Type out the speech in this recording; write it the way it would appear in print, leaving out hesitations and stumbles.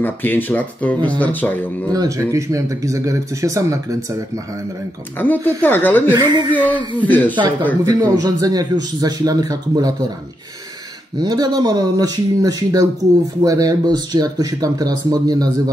Na 5 lat to wystarczają. No. No, znaczy, kiedyś miałem taki zegarek, co się sam nakręcał, jak machałem ręką. A no to tak, ale nie, no mówię o, wiesz. Tak, mówimy o urządzeniach już zasilanych akumulatorami. No wiadomo, no, nosidełków, wearables, czy jak to się tam teraz modnie nazywa.